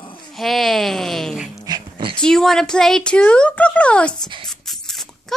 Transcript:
Hey. Do you want to play too? Close.